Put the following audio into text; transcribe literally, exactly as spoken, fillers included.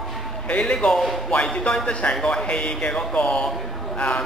喺呢個位置，當然即係成個戲嘅嗰個。誒。